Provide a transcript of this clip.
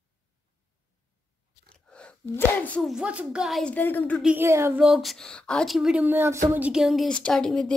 Well, so what's up guys, welcome to DAR Vlogs। आज की video में आप समझ गए होंगे स्टार्टिंग में।